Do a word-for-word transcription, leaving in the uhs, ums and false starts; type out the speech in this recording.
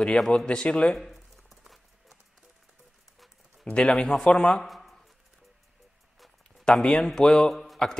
Podría decirle de la misma forma, también puedo activar.